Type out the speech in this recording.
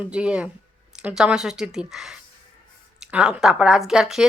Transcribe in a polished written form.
ইয়ে জামাই ষষ্ঠীর দিন। আর তারপর আজকে আর খেয়ে।